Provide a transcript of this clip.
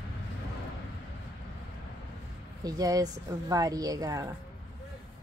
Ella es variegada.